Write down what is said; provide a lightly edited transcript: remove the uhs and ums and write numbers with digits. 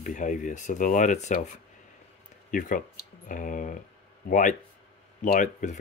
Behavior. So the light itself, you've got white light with